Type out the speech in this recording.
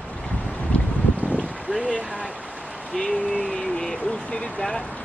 Red hot. Yeah. Ooh, see the dot?